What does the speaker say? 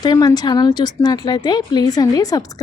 మన ఛానల్ చూస్తున్నట్లయితే ప్లీజ్ అండి సబ్స్క్రైబ్.